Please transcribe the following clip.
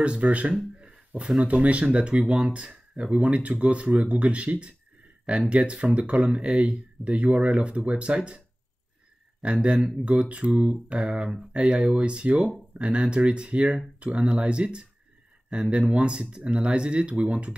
First version of an automation that we want. We want it to go through a Google Sheet and get from the column A the URL of the website, and then go to AIOSEO and enter it here to analyze it. And then once it analyzes it, we want to